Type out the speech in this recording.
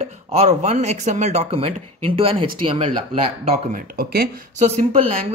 or one XML document into an HTML document. Okay, so simple language.